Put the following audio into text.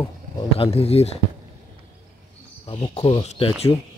গান্ধীজির আবক্ষ স্ট্যাচু।